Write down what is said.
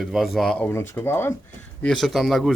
Dwa zaobrączkowałem. I jeszcze tam na górze.